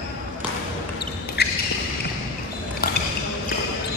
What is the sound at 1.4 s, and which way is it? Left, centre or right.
Basketball bounce, left.